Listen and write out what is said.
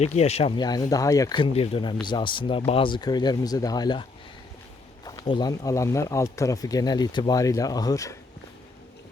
Yaşam, yani daha yakın bir dönem bize aslında. Bazı köylerimizde de hala olan alanlar, alt tarafı genel itibariyle ahır.